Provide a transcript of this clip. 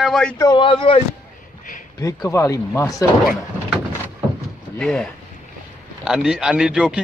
Boy, Thomas, boy. Big Cavali, massive one. Yeah. And the jockey.